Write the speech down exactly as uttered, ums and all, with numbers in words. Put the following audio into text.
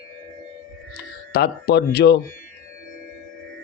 তাৎপর্য।